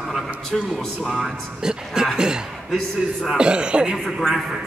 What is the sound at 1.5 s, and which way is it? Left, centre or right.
Speech, centre.